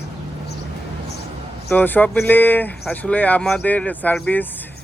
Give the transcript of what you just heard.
তো সব মিলিয়ে আসলে আমাদের সার্ভিস।